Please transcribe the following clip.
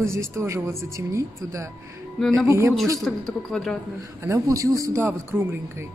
Здесь тоже вот затемнить туда. Но она бы получилась тогда такой квадратной. Она бы получилась сюда вот кругленькой.